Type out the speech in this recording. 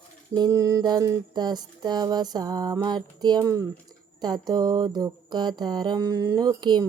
నిందంతస్తవ సామర్థ్యం తతో దుఃఖతరం ను కిం.